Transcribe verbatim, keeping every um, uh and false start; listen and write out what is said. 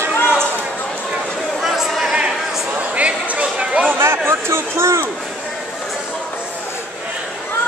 Come on, Matt, work to improve.